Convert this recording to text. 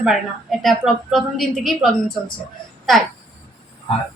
পারে না। এটা প্রথম দিন থেকেই প্রবলেম চলছে, তাই। আর।